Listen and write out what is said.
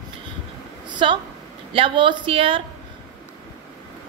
So Lavoisier.